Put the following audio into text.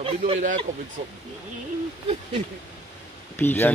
You know that come with something. Peeps.